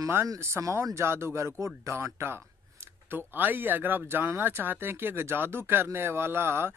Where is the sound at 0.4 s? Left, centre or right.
Right.